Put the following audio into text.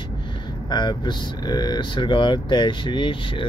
Biz sırğaları dəyişirik.